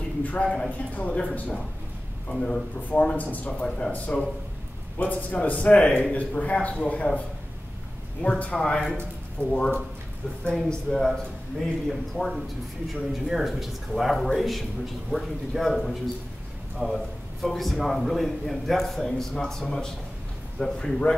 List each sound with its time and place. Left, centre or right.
0.2 s a man's voice: left
3.6 s a man's voice: centre
3.9 s a man's voice: left
8.2 s a man's voice: centre
9.4 s speech: right
10.5 s a man's voice: centre